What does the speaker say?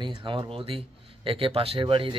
আমার বৌদি একে পাশের বাড়ি।